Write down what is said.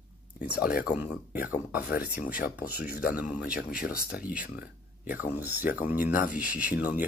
Więc ale jaką awersję musiała poczuć w danym momencie, jak my się rozstaliśmy. Jaką nienawiść i silną.